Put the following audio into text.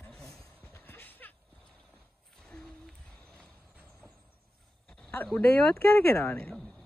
අර උඩ ඒවත් කැරකෙනවානේ.